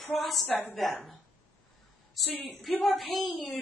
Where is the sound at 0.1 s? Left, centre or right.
Centre.